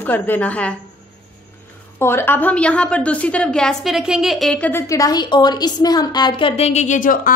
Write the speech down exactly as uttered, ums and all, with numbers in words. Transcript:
कर देना है। और अब हम यहाँ पर दूसरी तरफ गैस पे रखेंगे एक अदद कढ़ाई और इसमें हम ऐड कर देंगे ये जो।